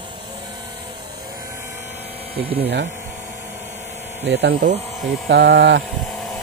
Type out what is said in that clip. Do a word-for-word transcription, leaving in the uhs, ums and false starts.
Kayak gini ya. Kelihatan tuh, kita.